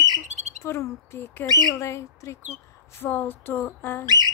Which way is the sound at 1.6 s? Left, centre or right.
Left.